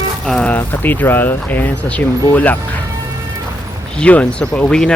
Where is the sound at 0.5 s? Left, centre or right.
Left.